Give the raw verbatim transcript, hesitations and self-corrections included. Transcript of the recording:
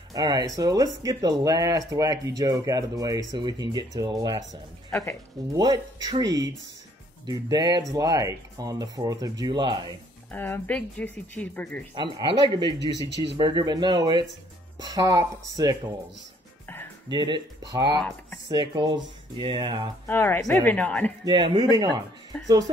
All right, so let's get the last wacky joke out of the way so we can get to the lesson. Okay. What treats do dads like on the fourth of July? Uh, big juicy cheeseburgers. I'm, I like a big juicy cheeseburger, but no, it's popsicles. Get it? Popsicles. Yeah. All right, So, moving on. Yeah, moving on. So